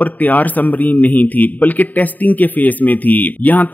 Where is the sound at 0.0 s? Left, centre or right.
Left.